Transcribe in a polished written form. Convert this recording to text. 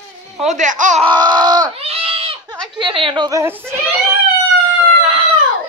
Hold that. Oh! I can't handle this.